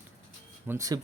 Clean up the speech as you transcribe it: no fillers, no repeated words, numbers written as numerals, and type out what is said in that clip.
Municipal.